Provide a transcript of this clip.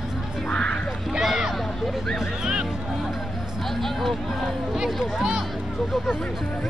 Go, go, go, go.